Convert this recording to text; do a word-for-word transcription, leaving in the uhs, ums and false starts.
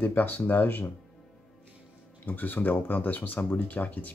Des personnages. Donc ce sont des représentations symboliques et archétypales.